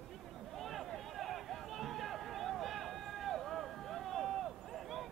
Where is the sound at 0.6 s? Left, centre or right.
Centre.